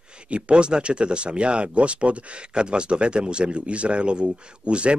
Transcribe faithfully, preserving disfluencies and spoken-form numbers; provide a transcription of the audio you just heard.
I poznaćete da sam ja, Gospod, kad vas dovedem u zemlju Izraelovu, u zemlju